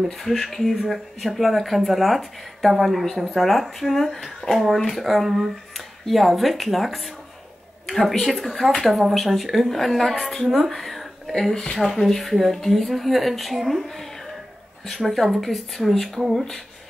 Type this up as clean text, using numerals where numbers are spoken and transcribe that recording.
Mit Frischkäse. Ich habe leider keinen Salat. Da war nämlich noch Salat drin. Und ja, Wildlachs habe ich jetzt gekauft. Da war wahrscheinlich irgendein Lachs drin. Ich habe mich für diesen hier entschieden. Es schmeckt auch wirklich ziemlich gut.